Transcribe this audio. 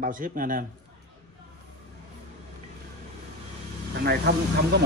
Bao ship nha anh em. Thằng này không có.